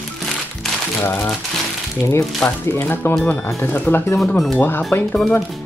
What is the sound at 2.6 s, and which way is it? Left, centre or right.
Speech, left.